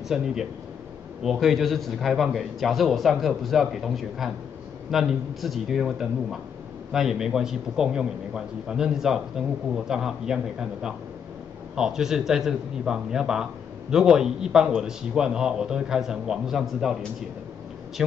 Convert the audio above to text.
慎一点，我可以就是只开放给，假设我上课不是要给同学看，那你自己一定会登录嘛，那也没关系，不共用也没关系，反正你只要登录 Google 账号，一样可以看得到。好，就是在这个地方，你要把，如果以一般我的习惯的话，我都会开成网络上知道连结的。请。